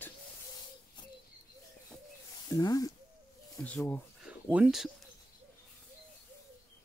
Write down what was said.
Na, so. Und